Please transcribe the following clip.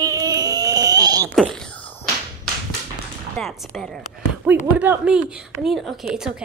That's better. Wait, what about me? I mean, okay, it's okay.